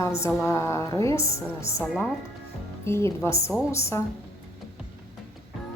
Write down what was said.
Взяла рис, салат і два соуса.